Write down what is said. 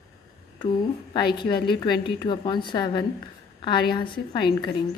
2 पाई की value 22/7, are यहाँ से फाइंड करेंगे।